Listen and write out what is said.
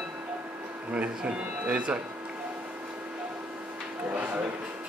Exacto.